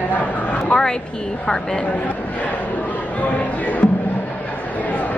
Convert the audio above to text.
RIP carpet.